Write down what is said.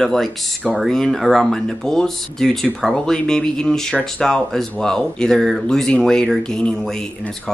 Of like scarring around my nipples due to probably maybe getting stretched out as well, either losing weight or gaining weight, and it's caused